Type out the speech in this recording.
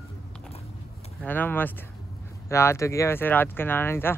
है ना, मस्त। रात हो गई है, वैसे रात का नहाना नहीं था।